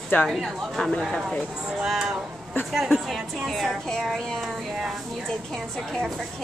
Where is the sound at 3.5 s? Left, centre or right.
Centre.